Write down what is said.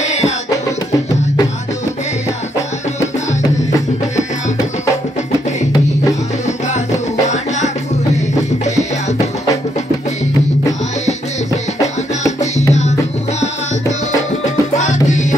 (no speech)